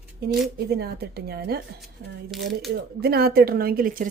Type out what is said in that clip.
ഇനി ഇതിനകത്തിട്ട് ഞാൻ ഇതുപോലെ ഇതിനകത്തിടണമെങ്കിൽ ഇച്ചിരി.